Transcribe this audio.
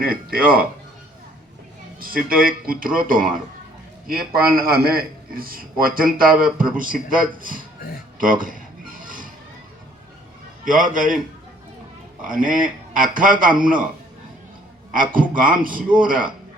ને ત્યાં સીધો એક કૂતરો હતો મારો, એ પણ અમે વચનતા હવે પ્રભુ સીધા જ તો ગયા. ત્યાં ગઈ અને આખા ગામનો, આખું ગામ સિહોરા.